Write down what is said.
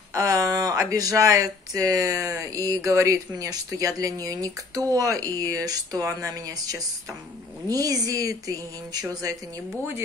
Обижает и говорит мне, что я для нее никто, и что она меня сейчас там унизит, и ей ничего за это не будет.